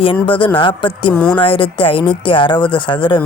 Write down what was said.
என்பது 43,560 சதுர.